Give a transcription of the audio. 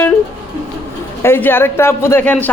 এই যে আরেকটা আপু দেখেন।